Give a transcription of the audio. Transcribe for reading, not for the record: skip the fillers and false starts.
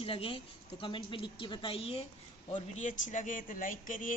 लगे तो कमेंट में लिख के बताइए और वीडियो अच्छी लगे तो लाइक करिए।